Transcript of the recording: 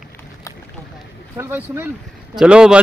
चल भाई सुनील। चलो बस।